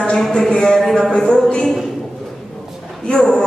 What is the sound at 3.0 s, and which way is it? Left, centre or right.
Speech, centre.